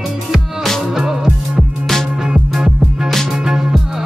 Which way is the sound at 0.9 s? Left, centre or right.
Centre.